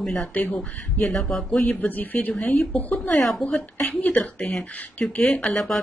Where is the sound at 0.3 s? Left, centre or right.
Left.